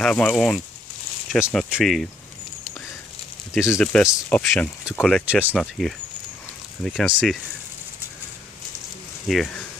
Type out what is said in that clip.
I have my own chestnut tree. This is the best option to collect chestnut here. And you can see here.